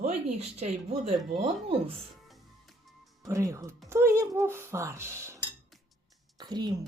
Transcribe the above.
Сьогодні ще й буде бонус. Приготуємо фарш. Крім